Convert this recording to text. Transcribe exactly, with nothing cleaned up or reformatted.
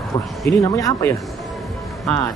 Wah, ini namanya apa ya? Ah,